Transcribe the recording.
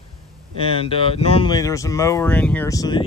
And normally there's a mower in here so that